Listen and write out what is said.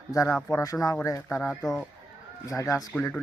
যারা পড়াশোনা করে তারা তো জায়গা স্কুলে।